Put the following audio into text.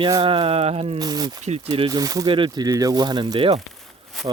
한 필지를 좀 소개를 드리려고 하는데요.